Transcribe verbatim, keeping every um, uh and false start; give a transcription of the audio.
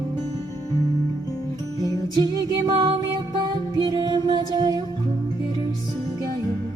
헤어지기 마음이 아파 비를 맞아요. 고개를 숙여요.